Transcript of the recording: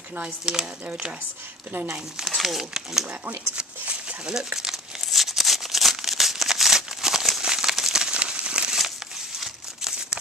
Recognise their address, but no name at all anywhere on it. Let's have a look.